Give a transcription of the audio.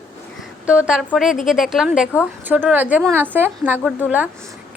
তো তারপরে এদিকে দেখলাম, দেখো ছোটরা যেমন আছে নাগরদোলা।